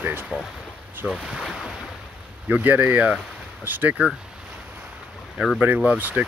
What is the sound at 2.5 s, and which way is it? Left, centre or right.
Speech, right.